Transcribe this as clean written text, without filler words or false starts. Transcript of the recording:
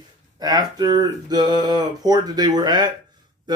After the port that they were at.